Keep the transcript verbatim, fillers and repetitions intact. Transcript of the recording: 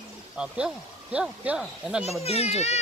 ஆ, பியா பியா பியா என்ன நம்ம டேஞ்சர்.